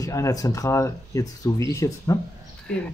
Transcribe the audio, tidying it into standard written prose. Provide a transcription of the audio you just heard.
Einer zentral, jetzt so wie ich jetzt, ne? Eben.